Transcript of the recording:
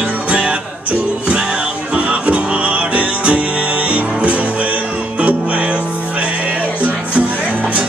Wrapped around my heart and they ain't going nowhere fast.